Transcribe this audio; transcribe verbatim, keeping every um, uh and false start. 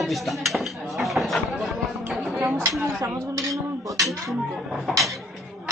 চামচগুলো চামচগুলো যেন আমার বড্ড ঠুনকো।